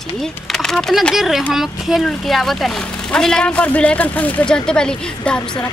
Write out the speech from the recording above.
हाँ, इतना देर रे, हम खेल उल के आवत नहीं। ओने काम कर बिलायकन फंग के जानते बाली दारू शराब।